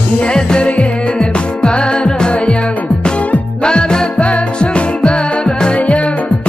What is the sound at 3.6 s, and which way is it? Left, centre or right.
Music, left.